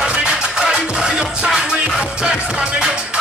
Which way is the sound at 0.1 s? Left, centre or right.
Centre.